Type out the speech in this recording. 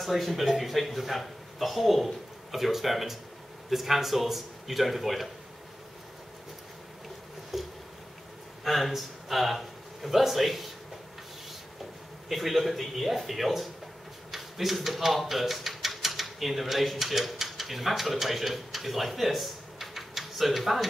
Cancellation, but if you take into account the whole of your experiment, this cancels, you don't avoid it. And conversely, if we look at the EF field, this is the part that in the relationship in the Maxwell equation is like this. So the value